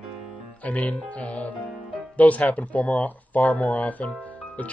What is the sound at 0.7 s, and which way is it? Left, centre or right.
Speech, left.